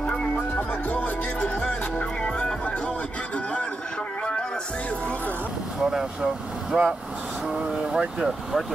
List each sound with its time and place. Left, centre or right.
0.0 s music: centre
0.6 s music: left
5.8 s vehicle: centre
7.4 s speech: centre